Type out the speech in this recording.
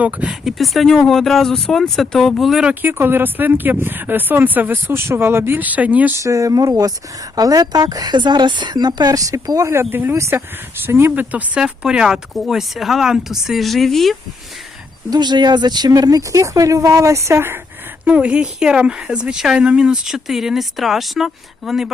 І після нього одразу сонце, то були роки, коли рослинки сонце висушувало більше, ніж мороз. Але так зараз на перший погляд дивлюся, що нібито все в порядку. Ось галантуси живі. Дуже я за чимерники хвилювалася. Ну, гейхерам, звичайно, мінус 4 не страшно. Вони